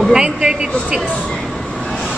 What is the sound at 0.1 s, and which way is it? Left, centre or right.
Speech, centre.